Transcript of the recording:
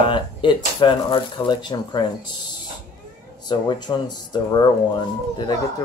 It Fan Art Collection print. So which one's the rare one? Did I get the